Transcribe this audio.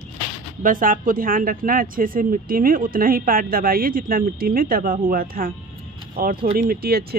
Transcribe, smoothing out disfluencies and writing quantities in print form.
बस आपको ध्यान रखना, अच्छे से मिट्टी में उतना ही पार्ट दबाइए जितना मिट्टी में दबा हुआ था, और थोड़ी मिट्टी अच्छे।